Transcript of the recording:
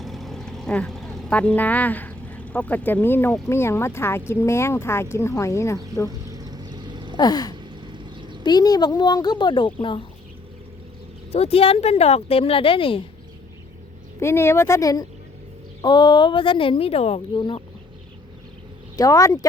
อ่ะ ปั่นนา เขาก็จะมีนกมีหยังมาถ่ากินแมง ถ่ากินหอยเนาะ ดู ปีนี้บักม่วงคือบ่ดกเนาะ สุเทียนเป็นดอกเต็มแล้วเด้นี่ ปีนี้บ่ทันเห็น โอ้ บ่ทันเห็นมีดอกอยู่เนาะ จอน จ